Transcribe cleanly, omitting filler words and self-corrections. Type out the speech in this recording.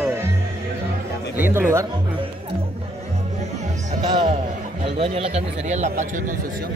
Lindo lugar. Acá al dueño de la carnicería, el Lapacho de Concepción.